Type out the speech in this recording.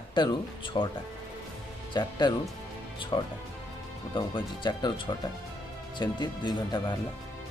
4ଟାରୁ 6ଟା, 4ଟାରୁ 6ଟା, ମୁଁ ତୁମକୁ କହିଛି 4ଟାରୁ 6ଟା, ସେମିତି 2 ଘଣ୍ଟା ବାହାରିଲା।